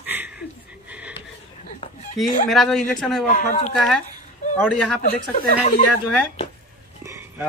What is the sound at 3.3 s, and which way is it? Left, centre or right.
Speech, left.